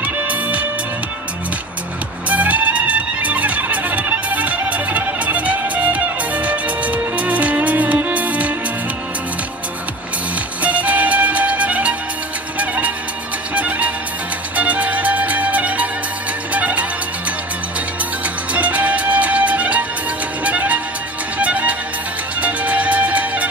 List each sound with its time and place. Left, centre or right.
0.0 s music: right
2.2 s music: right
10.6 s music: right
18.2 s music: right